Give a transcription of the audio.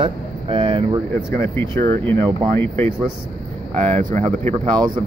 And it's going to feature, you know, Bonnie Faceless. It's going to have the Paper Pals.